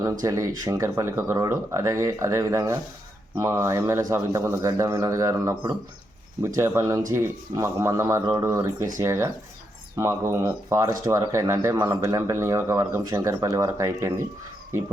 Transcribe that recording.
నుంచి వెళ్ళి శంకర్పల్లికి ఒక రోడ్డు, అదేవిధంగా మా ఎమ్మెల్యే సాబ్ ఇంతకుముందు గడ్డం వినోద్ గారు ఉన్నప్పుడు బుచ్చాయపల్లి నుంచి మాకు మందమర్రి రోడ్డు రిక్వెస్ట్ చేయగా మాకు ఫారెస్ట్ వరకు అయింది. అంటే మన బెల్లంపల్లి నియోజకవర్గం శంకర్పల్లి వరకు అయిపోయింది. ఇప్పుడు.